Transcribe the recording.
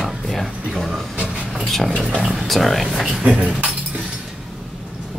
Up, yeah. You going up? I was trying to go down. It's all right.